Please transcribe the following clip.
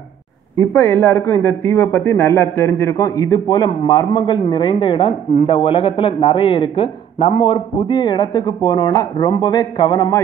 இப்போ எல்லாருக்கும் இந்த தீவை பற்றி நல்லா தெரிஞ்சிருக்கும். இது போல் மர்மங்கள் நிறைந்த இடம் இந்த உலகத்தில் நிறைய இருக்குது. நம்ம ஒரு புதிய இடத்துக்கு போனோன்னா ரொம்பவே கவனமாக.